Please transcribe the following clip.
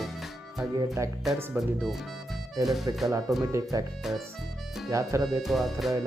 ಹಾಗೆ ಟ್ಯಾಕ್ಟರ್ಸ್ ಬಂದಿದ್ದವು, electrical automatic tractors. ಯಾವ ಥರ ಬೇಕೋ ಆ ಥರ ಎಲ್ಲ.